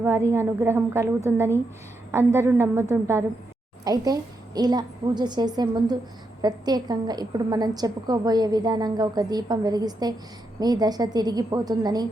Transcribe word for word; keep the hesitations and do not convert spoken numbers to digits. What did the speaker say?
వారి అనుగ్రహం కలుగుతుందని అందరూ నమ్ముతుంటారు. అయితే ఇలా పూజ చేసే ముందు ప్రత్యేకంగా ఇప్పుడు మనం చెప్పుకోబోయే విధానంగా ఒక దీపం వెలిగిస్తే మీ దశ తిరిగిపోతుందని.